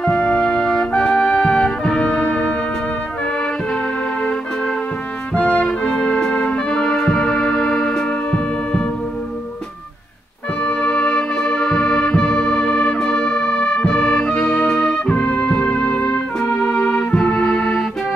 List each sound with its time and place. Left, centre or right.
0.0 s music: centre
5.3 s music: left
10.6 s music: left
16.6 s music: centre